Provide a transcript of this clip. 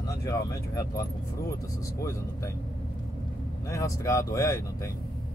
Geralmente eu retorno com fruta, essas coisas, não tem. Nem rastreado é e não tem.